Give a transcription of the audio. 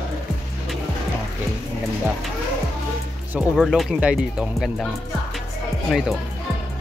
Okay, ang ganda. So overlooking tayo dito. Ang gandang ano ito?